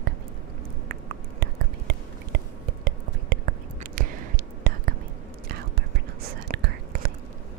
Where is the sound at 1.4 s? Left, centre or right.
Right.